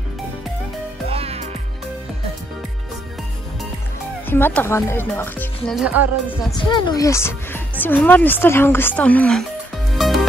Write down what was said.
Հիմա տղաներն ու աղջիկները առանձնացել են ու ես իմ համար նստել հանգստանում եմ։